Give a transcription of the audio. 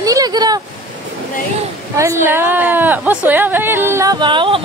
नहीं लग रहा? नहीं। अल्लाह, वो सोया हुआ है। अल्लाह वाह।